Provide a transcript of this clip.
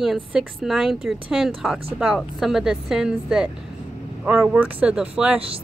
6:9 through 10 talks about some of the sins that are works of the flesh.